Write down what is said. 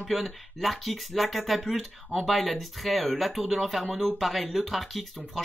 L'arc X, la catapulte. En bas, il a distrait la tour de l'enfer mono, pareil l'autre arc X. Donc franchement,